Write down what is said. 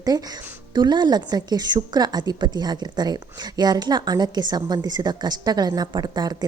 ತುಲಾ ಲಗ್ನಕ್ಕೆ ಶುಕ್ರ ಅಧಿಪತಿ ಆಗಿರ್ತಾರೆ. ಯಾರೆಲ್ಲ ಹಣಕ್ಕೆ ಸಂಬಂಧಿಸಿದ ಕಷ್ಟಗಳನ್ನು ಪಡ್ತಾ ಇರ್ತೀರ.